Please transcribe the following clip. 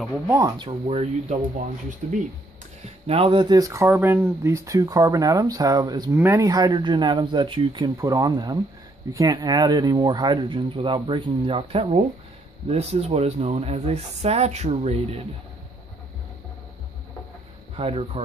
Double bonds, or where double bonds used to be. Now that this carbon, these two carbon atoms have as many hydrogen atoms that you can put on them, you can't add any more hydrogens without breaking the octet rule. This is what is known as a saturated hydrocarbon.